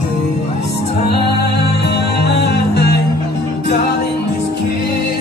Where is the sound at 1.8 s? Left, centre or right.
Left.